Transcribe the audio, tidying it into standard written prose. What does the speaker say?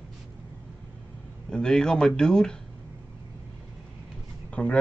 And there you go, my dude. Congrats.